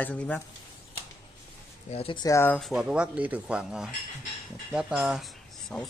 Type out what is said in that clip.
Cm. Thì chiếc xe phù hợp với bác đi từ khoảng 1m6.